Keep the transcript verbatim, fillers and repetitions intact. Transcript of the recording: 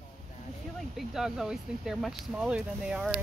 I feel like big dogs always think they're much smaller than they are.